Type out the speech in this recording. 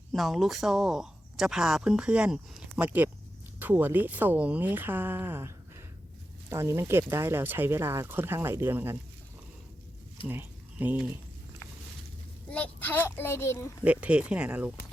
น้องลูกโซ่จะพาเพื่อนๆ มาเก็บถั่วลิสงนี่ค่ะ ตอนนี้มันเก็บได้แล้วใช้เวลาค่อนข้างหลายเดือนเหมือนกัน นี่ เละเทะเลยดิน เละเทะที่ไหนล่ะลูก